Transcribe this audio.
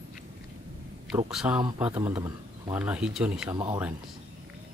Truk sampah teman-teman, warna hijau nih sama orange.